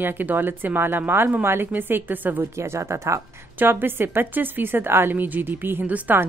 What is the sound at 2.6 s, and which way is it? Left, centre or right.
Speech, right.